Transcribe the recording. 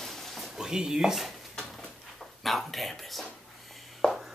Well, he used Mountain Tampus.